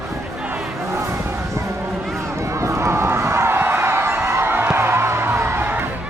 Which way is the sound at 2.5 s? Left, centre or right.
Right.